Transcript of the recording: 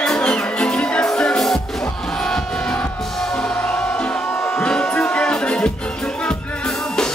Work together, you got to have love.